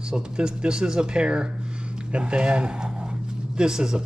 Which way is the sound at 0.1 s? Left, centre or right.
Right.